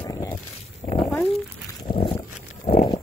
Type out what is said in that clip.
One.